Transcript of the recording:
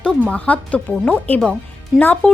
মাহাত্ম্যপূর্ণ এবং না।